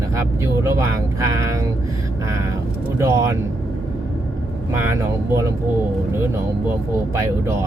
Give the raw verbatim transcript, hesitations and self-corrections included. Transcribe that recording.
นะครับ อยู่ระหว่างทางอาอุดร มาหนองบัวลำพูหรือหนองบัวลำพูไปอุดร